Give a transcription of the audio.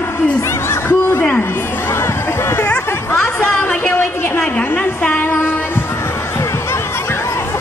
This cool dance. Awesome! I can't wait to get my Gangnam Style on.